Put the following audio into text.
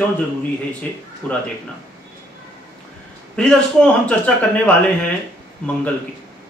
क्यों जरूरी है इसे पूरा देखना। प्रिय दर्शकों, हम चर्चा करने वाले हैं मंगल की।